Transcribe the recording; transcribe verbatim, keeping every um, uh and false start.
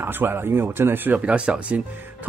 拿出来了，因为我真的是要比较小心。